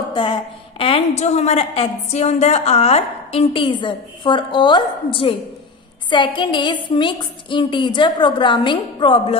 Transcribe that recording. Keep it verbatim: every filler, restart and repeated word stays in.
होता है एंड जो हमारा एक्स जे होता है are integer for all j. Second is mixed integer programming problem.